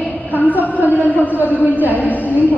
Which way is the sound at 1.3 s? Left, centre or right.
Right.